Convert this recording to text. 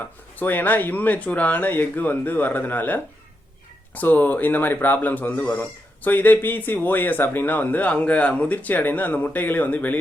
So ஏன்னா இம்மெச்சூரான egg வந்து வர்றதுனால ஸோ இந்த மாதிரி ப்ராப்ளம்ஸ் வந்து வரும். ஸோ இதே பிசிஓஎஸ் அப்படின்னா வந்து அங்கே முதிர்ச்சி அடைந்து அந்த முட்டைகளே வந்து வெளியில்.